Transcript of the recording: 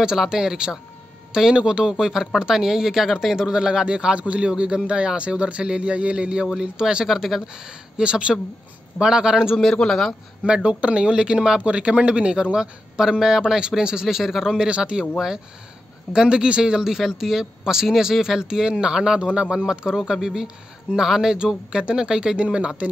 चलाते हैं रिक्शा, तो इनको तो कोई फ़र्क पड़ता नहीं है। ये क्या करते हैं, इधर उधर लगा दिए, खाज खुजली होगी, गंदा यहाँ से उधर से ले लिया, ये ले लिया, वो ले लिया, तो ऐसे करते करते ये सबसे बड़ा कारण जो मेरे को लगा, मैं डॉक्टर नहीं हूँ लेकिन मैं आपको रिकमेंड भी नहीं करूँगा, पर मैं अपना एक्सपीरियंस इसलिए शेयर कर रहा हूँ, मेरे साथ ये हुआ है। गंदगी से ये जल्दी फैलती है, पसीने से ये फैलती है। नहाना धोना बंद मत करो कभी भी। नहाने जो कहते हैं ना, कई कई दिन में नहाते नहीं।